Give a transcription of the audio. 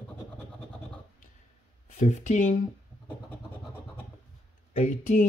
15, 18.